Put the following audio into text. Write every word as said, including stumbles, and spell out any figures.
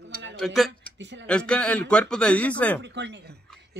Es que, es que el cuerpo te dice. Frijol negro.